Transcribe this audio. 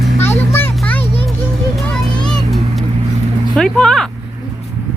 ไปลูกแม่ไปยิงยิงยิงยิง เฮ้ยพ่อ